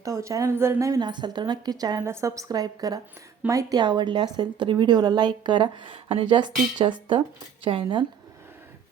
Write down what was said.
तो चॅनल जर नवीन असेल तर नक्की चॅनलला सबस्क्राईब करा. माहिती आवडली असेल तर व्हिडिओला लाईक करा आणि जास्तीत जास्त चॅनल.